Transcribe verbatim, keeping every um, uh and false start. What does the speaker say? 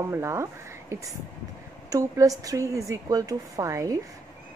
Formula, it's two plus three is equal to five.